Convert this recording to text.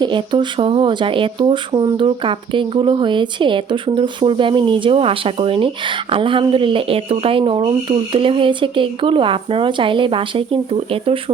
এত সহজ আর এত সুন্দর কাপকেকগুলো হয়েছে, এত সুন্দর ফুলবে আমি নিজেও আশা করিনি। আলহামদুলিল্লাহ এতটাই নরম তুলতুলে হয়েছে কেকগুলো। আপনারাও চাইলে বাসায় কিন্তু এত।